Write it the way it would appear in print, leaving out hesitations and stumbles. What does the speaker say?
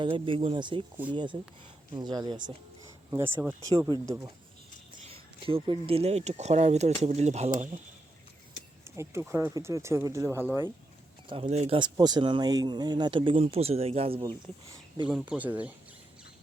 জায়গায় বেগুন আছে, কুড়ি আছে, জালি আছে। গাছে আবার থিওভিট দেবো। থিওভিট দিলে একটু খরার ভিতরে থিওভিট দিলে ভালো হয়, একটু খরার ভিতরে থিওভিট দিলে ভালো হয়, তাহলে গাছ পচে না, না তো বেগুন পচে যায়, গাছ বলতে বেগুন পচে যায়।